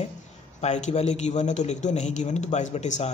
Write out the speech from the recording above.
पाई की value given है तो लिख दो, नहीं गिवन है तो 22/7।